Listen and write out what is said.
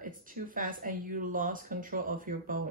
It's too fast and you lost control of your bowing.